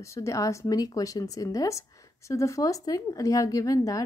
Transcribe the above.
So they asked many questions in this. So the first thing they have given that